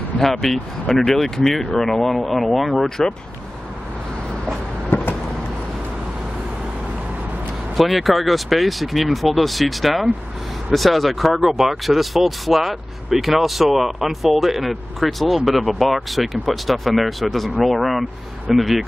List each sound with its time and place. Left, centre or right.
0.4 s speech: centre
4.9 s vehicle: left
7.7 s speech: centre